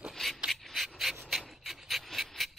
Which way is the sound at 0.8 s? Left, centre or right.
Centre.